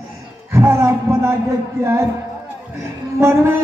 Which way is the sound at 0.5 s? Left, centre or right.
Right.